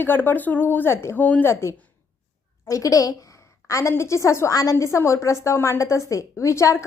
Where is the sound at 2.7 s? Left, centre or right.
Left.